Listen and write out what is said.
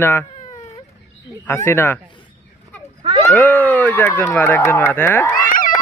না, হাসিনা। ওই যে একজন বাদ, একজন বাদ। হ্যাঁ।